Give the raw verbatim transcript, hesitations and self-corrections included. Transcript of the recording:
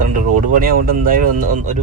Road പണിയാവുകൊണ്ട് എന്തായാലും ഒന്ന് ഒന്ന് ഒരു.